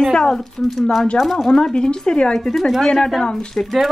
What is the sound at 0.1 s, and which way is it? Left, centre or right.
Speech, centre.